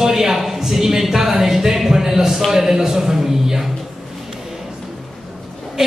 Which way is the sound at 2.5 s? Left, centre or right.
Centre.